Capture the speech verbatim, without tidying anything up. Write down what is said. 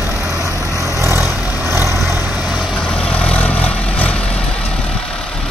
(no speech)